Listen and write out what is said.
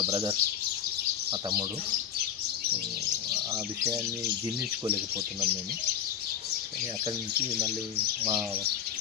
Brother, మా తమ్ముడు. ఆ విషయాన్ని జీర్ణించుకోలేకపోతున్నాం మేము. కానీ అక్కడి నుంచి మళ్ళీ మా.